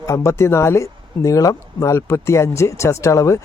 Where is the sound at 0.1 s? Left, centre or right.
Left.